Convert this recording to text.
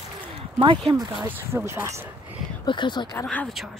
My camera dies really fast because, like, I don't have a charge.